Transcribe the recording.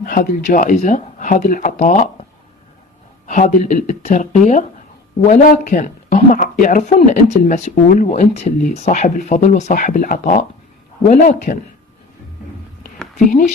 هذه الجائزة، هذا العطاء، هذه الترقية، ولكن هم يعرفون أن أنت المسؤول وأنت اللي صاحب الفضل وصاحب العطاء، ولكن في هني.